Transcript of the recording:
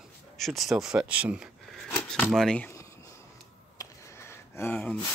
Should still fetch some money.